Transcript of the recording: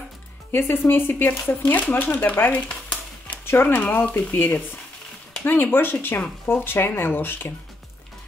Если смеси перцев нет, можно добавить черный молотый перец, но не больше, чем пол чайной ложки.